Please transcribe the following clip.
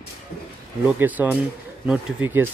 Location, notification.